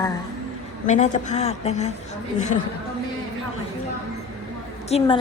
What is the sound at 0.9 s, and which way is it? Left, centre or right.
A woman's voice, left.